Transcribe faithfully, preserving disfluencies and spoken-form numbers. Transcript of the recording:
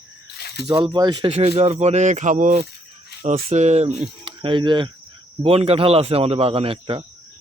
জলপাই শেষ হয়ে যাওয়ার পরে খাবো হচ্ছে এই যে বন কাঁঠাল আছে আমাদের বাগানে একটা।